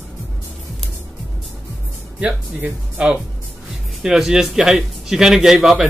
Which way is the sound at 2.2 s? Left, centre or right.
Centre.